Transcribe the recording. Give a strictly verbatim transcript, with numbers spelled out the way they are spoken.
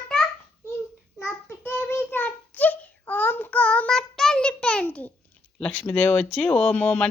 నప్పితేవి వచ్చి ఓం కోమట్ట వెళ్ళిపోయింది. లక్ష్మీదేవి వచ్చి ఓం ఓం.